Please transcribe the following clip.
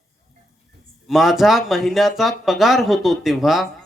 माझा महिन्याचा पगार होतो तेव्हा.